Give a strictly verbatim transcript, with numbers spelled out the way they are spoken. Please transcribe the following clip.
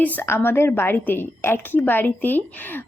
আমাদের বাড়িতেই, একই বাড়িতেই।